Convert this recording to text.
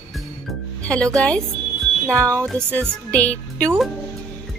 Hello guys, now this is day 2.